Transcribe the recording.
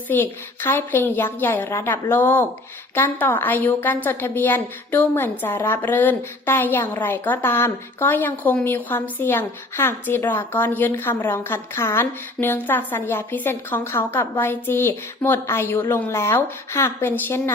Music ค่ายเพลงยักษ์ใหญ่ระดับโลก การต่ออายุการจดทะเบียนดูเหมือนจะราบรื่น แต่อย่างไรก็ตาม ก็ยังคงมีความเสี่ยง หากจีดราก้อนยื่นคำร้องคัดค้าน เนื่องจากสัญญาพิเศษของเขากับ YG หมดอายุลงแล้ว หากเป็นเช่น